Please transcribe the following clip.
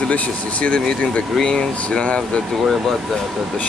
Delicious. You see them eating the greens. You don't have to worry about the.